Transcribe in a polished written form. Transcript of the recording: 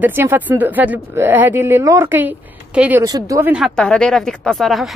درتيهم في هاد الصندوق، في هذه اللي اللور كيديروا. شدوها فين حطاه، راه دايرة في ديك الطاسه راه.